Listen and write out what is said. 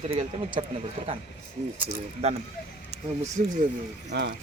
తిరిగి వెళ్తే మీకు చెప్పని గుర్తులు కనిపిస్తుంది. దండం. ముస్లిమ్స్.